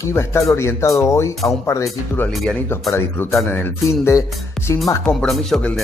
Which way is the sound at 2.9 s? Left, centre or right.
Left.